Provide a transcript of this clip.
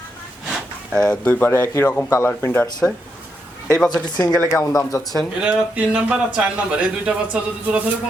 দুই পারে একই রকম কালার প্রিন্ট আসছে। এই বাচ্চাটি সিঙ্গেলে কেমন দাম চাচ্ছেন? এটা 3 নাম্বার আর 4 নাম্বার, এই দুইটা বাচ্চা যদি জোড়া ধরে কোনো